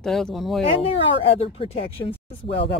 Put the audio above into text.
The other one will. And there are other protections as well that